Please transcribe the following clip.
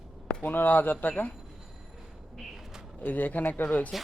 15,000 টাকা। এই যে এখানে একটা রয়েছে।